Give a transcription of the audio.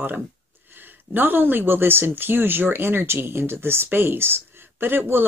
Not only will this infuse your energy into the space, but it will